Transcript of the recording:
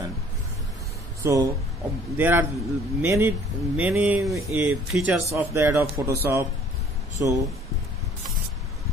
So there are many, many features of the Adobe Photoshop. So.